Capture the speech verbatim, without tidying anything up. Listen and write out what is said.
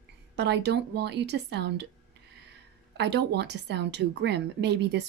But I don't want you to sound, I don't want to sound too grim. Maybe this